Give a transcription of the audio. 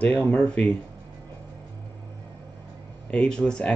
Dale Murphy. Ageless.